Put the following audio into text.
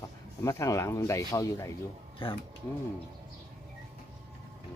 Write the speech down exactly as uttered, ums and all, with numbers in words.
มาทางหลังมันได้เขาอยู่ได้อยู่ ครับ อืม